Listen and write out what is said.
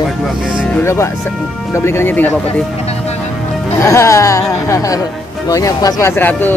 Udah Pak, udah belikan aja nggak apa-apa sih. Maunya pas Pak 100.